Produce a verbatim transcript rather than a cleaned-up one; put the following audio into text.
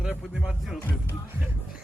Rap di Martino.